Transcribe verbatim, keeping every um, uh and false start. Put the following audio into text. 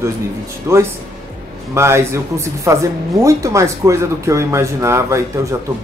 dois mil e vinte e dois, mas eu consegui fazer muito mais coisa do que eu imaginava, então já tô